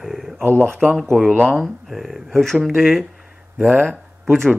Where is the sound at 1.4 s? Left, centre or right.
Centre.